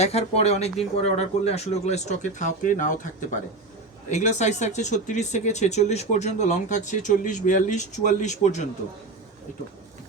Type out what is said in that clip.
দেখার পরে অনেকদিন পরে অর্ডার করলে আসলে ওগুলো স্টকে থাকে নাও থাকতে পারে। এগুলো সাইজ থাকছে 36 থেকে 46 পর্যন্ত, লং থাকছে 40, 42, 44 পর্যন্ত। একটু।